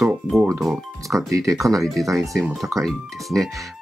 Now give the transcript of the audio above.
ゴールドを使っていて、かなりデザイン性も高いですね。